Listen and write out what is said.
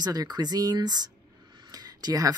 Other cuisines? Do you have